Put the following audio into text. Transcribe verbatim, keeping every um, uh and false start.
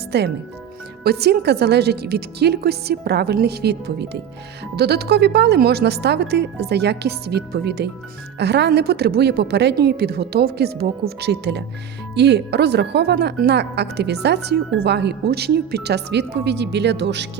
Теми. Оцінка залежить від кількості правильних відповідей. Додаткові бали можна ставити за якість відповідей. Гра не потребує попередньої підготовки з боку вчителя і розрахована на активізацію уваги учнів під час відповіді біля дошки.